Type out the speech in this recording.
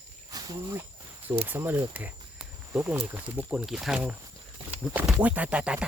อุ้ย สูงซะมาเลิกแท้ ตกลงนี่ก็สิบ่กลกี่ทาง โอ้ย ตาย ตาย ตาย ตา